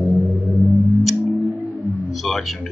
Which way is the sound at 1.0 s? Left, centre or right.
Centre.